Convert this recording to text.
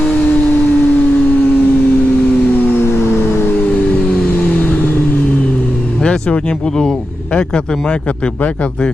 Я сьогодні буду екати, мекати, бекати.